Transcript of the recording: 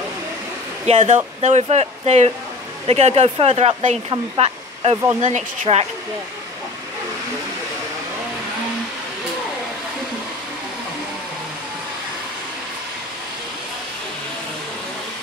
Yeah, they'll revert. They're going to go further up, then come back over on the next track. Yeah.